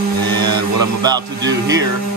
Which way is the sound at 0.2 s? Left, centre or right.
Right.